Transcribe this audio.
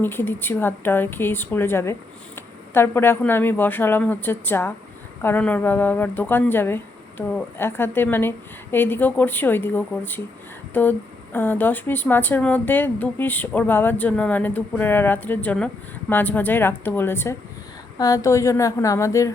মেখে দিচ্ছি ভাতটা, খেয়ে স্কুলে যাবে। তারপরে এখন আমি বসালাম হচ্ছে চা, কারণ ওর বাবা আবার দোকান যাবে। তো এক হাতে মানে এই দিকেও করছি ওই দিকেও করছি। তো 10 পিস মাছের মধ্যে 2 পিস ওর বাবার জন্য, মানে দুপুরের আর রাত্রের জন্য মাছ ভাজাই রাখতে বলেছে। তো ওই জন্য এখন আমাদের।